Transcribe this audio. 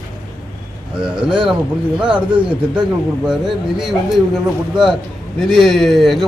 அதில் நம்ம புரிஞ்சுக்கணும். அடுத்தது இங்கே திட்டங்கள் கொடுப்பாரு. நிதி வந்து இவங்கெல்லாம் கொடுத்தா நிதியை எங்கே